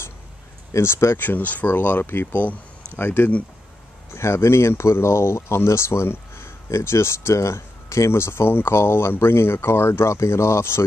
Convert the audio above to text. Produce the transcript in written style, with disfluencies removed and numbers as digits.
Inspections for a lot of people. I didn't have any input at all on this one. It just came as a phone call. I'm bringing a car, dropping it off so